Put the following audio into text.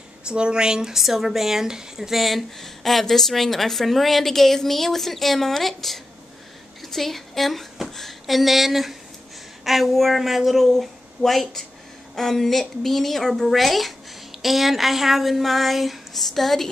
It's a little ring, silver band. And then I have this ring that my friend Miranda gave me with an M on it. You can see, M. And then I wore my little white knit beanie or beret. And I have in my stud.